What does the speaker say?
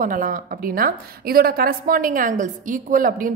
பண்ணலாம் அப்படின்னா, இதோட corresponding angles equal அப்படின்னு.